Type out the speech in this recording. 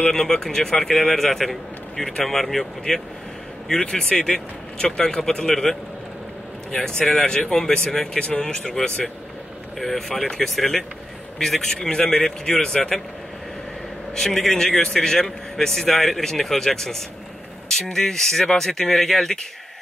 Bakınca fark ederler zaten yürüten var mı yok mu diye. Yürütülseydi çoktan kapatılırdı. Yani senelerce, 15 sene kesin olmuştur burası faaliyet göstereli. Biz de küçüklüğümüzden beri hep gidiyoruz zaten. Şimdi gidince göstereceğim ve siz de hayretler içinde kalacaksınız. Şimdi size bahsettiğim yere geldik.